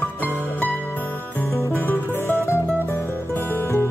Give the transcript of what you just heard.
(no speech)